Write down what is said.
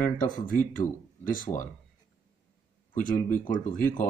Of V2, this one, which will be equal to V.